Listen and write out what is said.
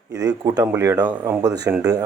இது கூட்டாம்புளி இடம், 50 சென்ட்.